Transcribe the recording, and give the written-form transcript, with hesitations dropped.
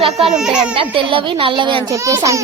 రకాలు ఉంటాయంట, తెల్లవి నల్లవి అని చెప్పేసి.